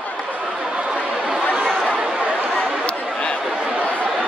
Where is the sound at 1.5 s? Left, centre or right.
Centre.